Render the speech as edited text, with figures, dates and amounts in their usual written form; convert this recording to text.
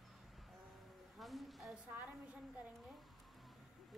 हम सारे मिशन करेंगे।